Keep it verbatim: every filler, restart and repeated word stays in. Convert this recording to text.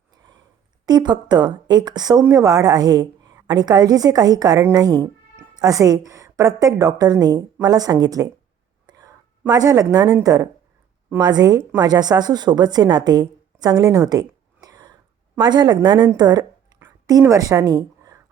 ती फक्त एक सौम्य वाढ आहे आणि काळजीचे काही कारण नाही, असे प्रत्येक डॉक्टरने मला सांगितले. माझ्या लग्नानंतर माझे माझ्या सासूसोबतचे नाते चांगले नव्हते. माझ्या लग्नानंतर तीन वर्षांनी.